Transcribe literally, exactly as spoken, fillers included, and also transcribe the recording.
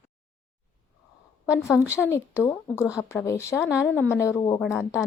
ಒಂದು ಫಂಕ್ಷನ್ ಇತ್ತು, ಗೃಹ ಪ್ರವೇಶ. ನಾನು ನಮ್ಮ ಮನೆಯವರು ಹೋಗೋಣ ಅಂತ.